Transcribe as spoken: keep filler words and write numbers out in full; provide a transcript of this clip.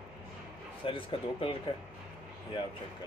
Sir इसका दो colour का है, ये आप चेक कर।